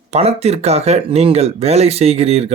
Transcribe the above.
பணத்திற்காக நீங்கள் வேலை செய்கிறீர்கள்.